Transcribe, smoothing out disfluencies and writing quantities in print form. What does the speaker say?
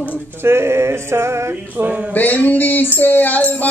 Se sacó. Bendice alma.